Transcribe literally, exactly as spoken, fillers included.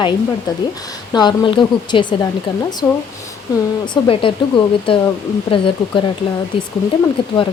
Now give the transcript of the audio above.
Time పడుతుంది నార్మల్గా cook చేసేదానికన్నా. So so better to go with pressure cooker. అట్లా తీసుకుంటే మనకి త్వరగా.